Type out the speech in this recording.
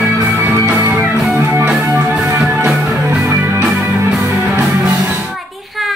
สวัสดีค่ะ